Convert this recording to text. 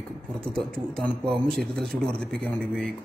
പുറത്ത് തണുപ്പാകുമ്പോൾ ശരീരത്തിലെ ചൂട് വർദ്ധിപ്പിക്കാൻ വേണ്ടി ഉപയോഗിക്കും.